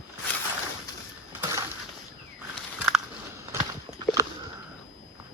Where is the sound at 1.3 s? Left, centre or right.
Centre.